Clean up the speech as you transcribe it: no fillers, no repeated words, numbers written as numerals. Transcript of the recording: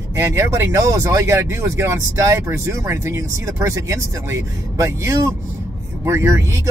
And everybody knows all you got to do is get on Skype or Zoom or anything. You can see the person instantly. But you, where your ego